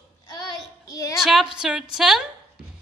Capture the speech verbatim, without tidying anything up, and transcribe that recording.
Uh, yeah. Chapter ten.